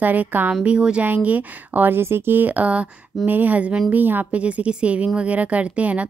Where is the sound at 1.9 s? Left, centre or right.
Right.